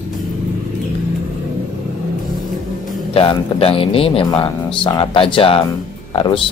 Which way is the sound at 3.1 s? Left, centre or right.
Left.